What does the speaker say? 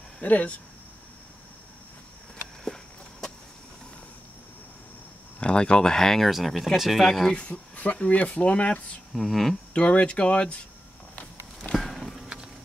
It is. I like all the hangers and everything too. Got the factory front and rear floor mats. Door edge guards.